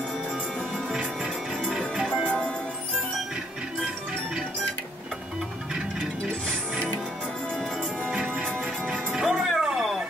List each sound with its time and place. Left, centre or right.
1.8 s music: centre
2.2 s music: centre
8.1 s music: centre